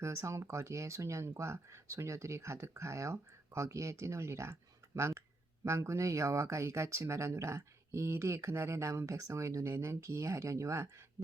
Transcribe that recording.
그 성읍 거리에 소년과 소녀들이 가득하여 거기에 뛰놀리라. 만군의 여호와가 이같이 말하노라. 이 일이 그날의 남은 백성의 눈에는 기이하려니와.